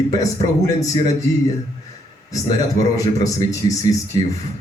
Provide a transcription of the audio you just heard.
Пес прогулянці радіє, снаряд ворожий просвістів.